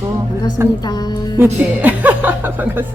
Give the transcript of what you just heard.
반갑습니다. 네. 반갑습니다.